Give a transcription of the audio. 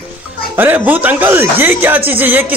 अरे भूत अंकल, ये क्या चीज है? ये?